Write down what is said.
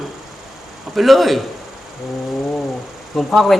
เอาไปเลย โอ้หลวงพ่อก็เป็น